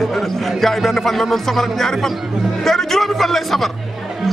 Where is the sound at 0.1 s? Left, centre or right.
Centre.